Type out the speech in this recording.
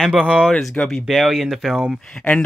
Amber Heard is going to be barely in the film, and